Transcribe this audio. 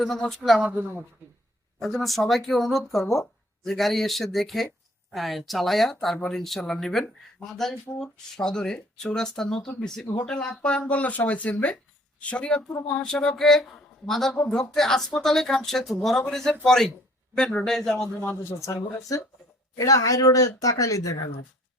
জন্য মুশকিল, আমার জন্য মুশকিল। এর জন্য সবাইকে অনুরোধ করব যে গাড়ি এসে দেখে চালাইয়া তারপর ইনশাল্লাহ নেবেন। মাদারীপুর সদরে চৌরাস্তা নতুন বিসিক হোটেল আপ্যায়ন বললে সবাই চিনবে। শরীয়তপুর মহাসড়কে মাদারপুর ঢুকতে হাসপাতালে খান সেতু বড় ব্রিজের পরেই মেন রোডে যে আমাদের মাদ্রাসা সাইনবোর্ড আছে, এটা হাই রোডে তাকাইলে দেখা যায়।